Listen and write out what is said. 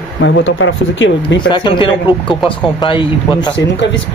Mas vou botar o parafuso aqui, bem Será que não tem nenhum que eu possa comprar e botar? Não sei, nunca vi esse.